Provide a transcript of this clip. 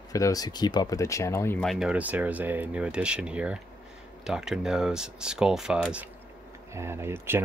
For those who keep up with the channel, you might notice there is a new addition here, Dr. No's Skull Fuzz. And I